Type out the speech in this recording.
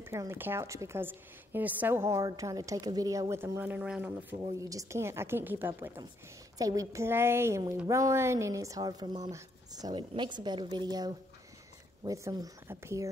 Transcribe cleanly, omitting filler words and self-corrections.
Up here on the couch because it is so hard trying to take a video with them running around on the floor. You just can't. I can't keep up with them. Say we play and we run, and it's hard for Mama. So it makes a better video with them up here.